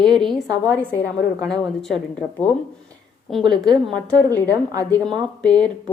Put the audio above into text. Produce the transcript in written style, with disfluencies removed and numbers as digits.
ஏறி சவாரி செய்கிற மாதிரி ஒரு கனவு வந்துச்சு அப்படின்றப்போ உங்களுக்கு மற்றவர்களிடம் அதிகமாக பேர்.